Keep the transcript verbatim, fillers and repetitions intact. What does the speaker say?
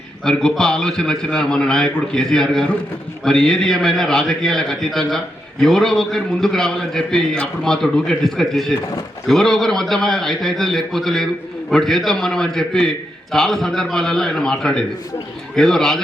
మరి గొప్ప ఆలోచన వచ్చిన మన నాయకుడు కేసీఆర్ గారు. మరి ఏది ఏమైనా రాజకీయాలకు అతీతంగా ఎవరో ఒకరు ముందుకు రావాలని చెప్పి అప్పుడు మాతో డూకే డిస్కస్ చేసేది. ఎవరో ఒకరు వద్దామా, అయితే అయితే, లేకపోతే లేదు, ఒకటి చేద్దాం మనం అని చెప్పి చాలా సందర్భాలలో ఆయన మాట్లాడేది. ఏదో రాజ.